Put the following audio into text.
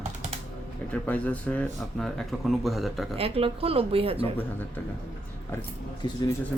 এটার প্রাইস আছে আপনার 1,90,000 টাকা। 1,90,000। 90,000 টাকা। আর কিছু জিনিস আছে।